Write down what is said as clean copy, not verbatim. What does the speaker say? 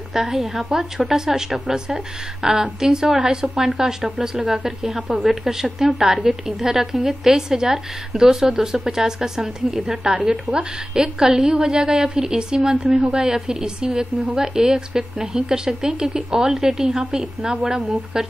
है। यहाँ पर छोटा सा स्टॉप लॉस है, 300-250 पॉइंट का स्टॉप लॉस लगा करके यहाँ पर वेट कर सकते हैं। टारगेट इधर रखेंगे 23,200-250 का समथिंग इधर टारगेट होगा। एक कल ही हो जाएगा या फिर इसी मंथ में होगा या फिर इसी वीक में होगा, ये एक्सपेक्ट नहीं कर सकते हैं क्योंकि ऑलरेडी यहाँ पे इतना बड़ा मूव कर